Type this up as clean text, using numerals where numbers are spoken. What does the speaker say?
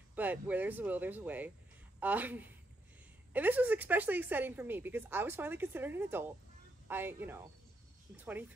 But where there's a will, there's a way. And this was especially exciting for me because I was finally considered an adult. I'm 23.